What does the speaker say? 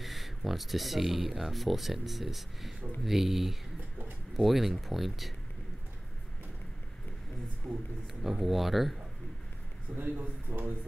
Wants to see full sentences. The boiling point of water.